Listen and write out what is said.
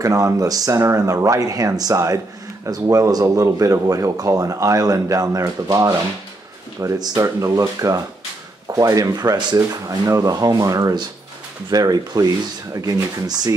On the center and the right hand side, as well as a little bit of what he'll call an island down there at the bottom. But it's starting to look quite impressive. I know the homeowner is very pleased. Again, you can see